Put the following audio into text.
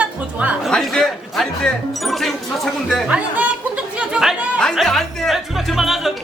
더 좋아. 아닌데, 아닌데. 고체국수가 최고인데. 아닌데 콘통치가 최고인데. 아닌데, 아닌데. 둘 다 그만하자고.